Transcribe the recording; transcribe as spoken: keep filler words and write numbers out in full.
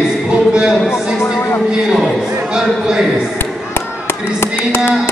Blue belt, sixty-two kilos, third place, Cristina.